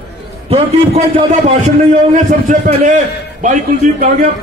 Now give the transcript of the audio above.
क्योंकि कोई ज्यादा भाषण नहीं होंगे। सबसे पहले भाई कुलदीप गांगिया।